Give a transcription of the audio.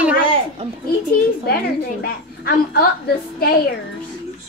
ET's better than that. I'm up the stairs.